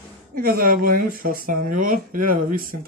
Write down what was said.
Igazából én úgy használom jól, hogy eleve vízszint.